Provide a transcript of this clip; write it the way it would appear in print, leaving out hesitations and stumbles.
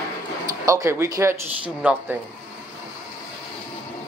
Okay, we can't just do nothing.